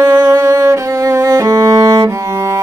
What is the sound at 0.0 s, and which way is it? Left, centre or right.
Music, right.